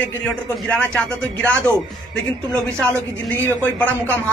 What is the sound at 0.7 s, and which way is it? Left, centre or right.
Speech, centre.